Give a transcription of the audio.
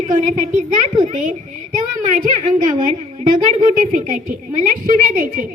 शिकवण्यासाठी जात होते तेव्हा माझ्या अंगावर दगडगोटे फेकायचे, मला शिव्या द्यायचे.